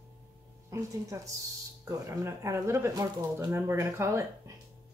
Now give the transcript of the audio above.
I think that's good. I'm gonna add a little bit more gold and then we're gonna call it.